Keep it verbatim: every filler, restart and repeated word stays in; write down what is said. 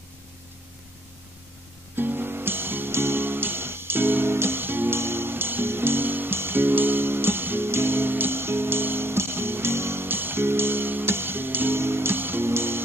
(no speech)